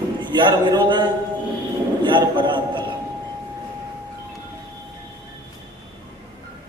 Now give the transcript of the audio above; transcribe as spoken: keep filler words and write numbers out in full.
ಯಾರ ವಿರೋಧ, ಯಾರ ಪರ ಅಂತಲ್ಲ.